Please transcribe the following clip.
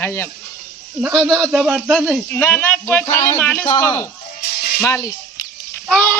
હા એમ. ના ના, દબાડતા નહીં. ના ના, કોઈ ખાલી માલિશ કરું. માલિશ. આ!